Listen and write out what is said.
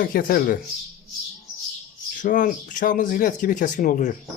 Yeterli. Şu an bıçağımız jilet gibi keskin oldu.